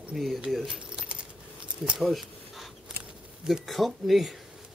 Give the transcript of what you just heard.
It is, because the company